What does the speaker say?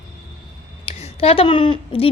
తర్వాత మనం దీన్ని.